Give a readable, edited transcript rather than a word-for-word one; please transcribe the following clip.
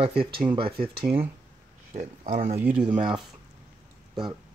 By 15 by 15. Shit, I don't know. You do the math. But